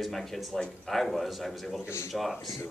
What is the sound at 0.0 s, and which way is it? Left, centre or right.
Speech, centre.